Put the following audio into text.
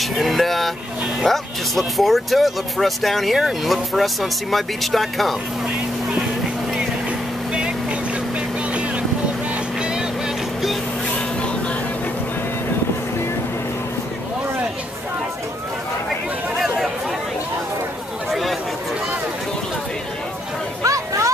And, well, just look forward to it. Look for us down here and look for us on seemybeach.com.